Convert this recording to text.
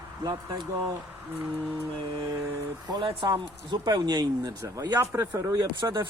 Dlatego polecam zupełnie inne drzewa. Ja preferuję przede